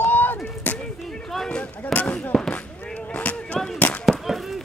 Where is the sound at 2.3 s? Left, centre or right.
Left.